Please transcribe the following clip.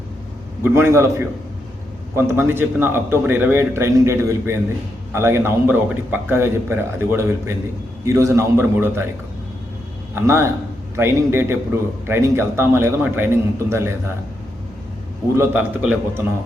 Good morning all of you. కొంతమంది చెప్పిన October 27 training date వెళ్ళిపోయింది. అలాగే నవంబర్ 1 పక్కాగా చెప్పారు, అది కూడా వెళ్ళిపోయింది. ఈరోజు నవంబర్ 3వ తారీఖు. అన్న, ట్రైనింగ్ డేట్ ఎప్పుడు? ట్రైనింగ్కి వెళ్తామా లేదా? మాకు ట్రైనింగ్ ఉంటుందా లేదా? ఊర్లో తలెత్తుకోలేకపోతున్నాం.